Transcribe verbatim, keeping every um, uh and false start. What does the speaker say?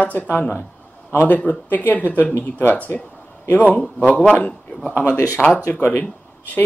আছে তা নয়, আমাদের প্রত্যেকের ভেতর নিহিত আছে এবং ভগবান আমাদের সাহায্য করেন সেই।